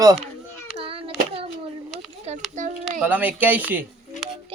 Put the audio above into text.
खान का मूलभूत कर्तव्य. कलम 81.